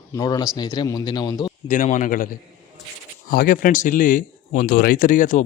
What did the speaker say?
ನೋಡೋಣ ಸ್ನೇಹಿತರೆ, ಮುಂದಿನ ಒಂದು ದಿನಮಾನಗಳಲ್ಲಿ. ಹಾಗೆ ಫ್ರೆಂಡ್ಸ್, ಇಲ್ಲಿ ಒಂದು ರೈತರಿಗೆ ಅಥವಾ.